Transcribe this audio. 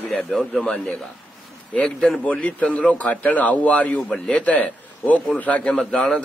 बिगड़्या ब्योंत जमाने का। एक दिन बोली चंद्रो खाटण, how are you भल्ले तै, वो कुणसा के मैं जाणा।